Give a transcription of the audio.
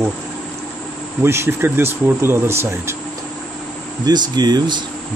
We shifted this 4 to the other side. This gives